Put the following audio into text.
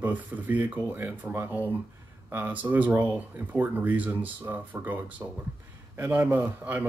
Both for the vehicle and for my home. So those are all important reasons for going solar. And I'm a